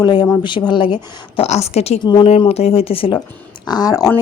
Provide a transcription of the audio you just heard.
আমার বেশি ভালো লাগে। তো আজকে ঠিক মনের মতোই হইতেছিল। আর অনেক।